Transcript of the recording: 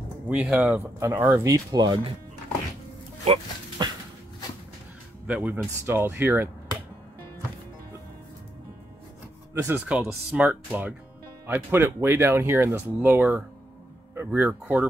We have an RV plug that we've installed here, and this is called a SmartPlug. I put it way down here in this lower rear quarter